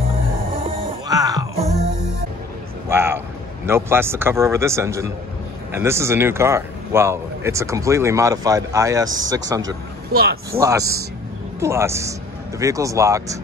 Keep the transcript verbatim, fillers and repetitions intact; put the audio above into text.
Wow. Wow. No plastic cover over this engine. And this is a new car. Well, it's a completely modified I S six hundred Plus. Plus. Plus. The vehicle's locked.